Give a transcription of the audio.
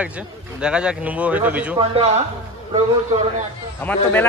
লাগছে, দেখা যাক নেবো হয়তো কিছু। আমার তো বেলা।